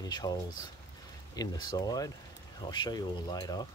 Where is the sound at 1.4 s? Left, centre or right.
Centre.